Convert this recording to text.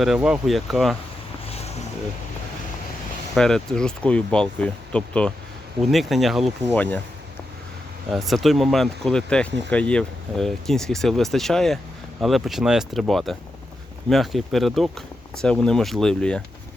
Перевагу, яка перед жорсткою балкою, тобто уникнення галопування. Це той момент, коли техніка є, кінських сил вистачає, але починає стрибати. М'який передок це унеможливлює.